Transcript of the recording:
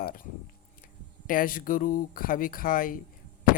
ট্যাঁস গরু খাবি খাই।